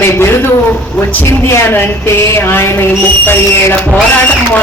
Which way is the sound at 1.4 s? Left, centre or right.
Left.